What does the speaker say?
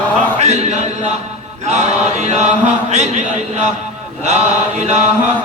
ইল্লাল্লাহ, লা ইলাহা ইল্লাল্লাহ, লা ইলাহা।